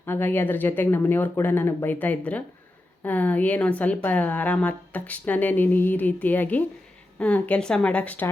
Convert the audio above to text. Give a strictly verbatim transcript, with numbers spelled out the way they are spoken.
ಹಾಗಾಗಿ ಅದ್ರ ಜೊತೆಗೆ ನಮ್ಮ ಮನೆಯವ್ರು ಕೂಡ ನನಗೆ ಬೈತಾಯಿದ್ರು, ಏನು ಒಂದು ಸ್ವಲ್ಪ ಆರಾಮಾದ ತಕ್ಷಣವೇ ನೀನು ಈ ರೀತಿಯಾಗಿ ಕೆಲಸ ಮಾಡೋಕೆ ಸ್ಟಾರ್ಟ್.